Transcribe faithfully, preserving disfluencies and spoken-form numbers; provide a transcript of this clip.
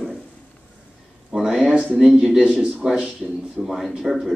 When I asked an injudicious question through my interpreter,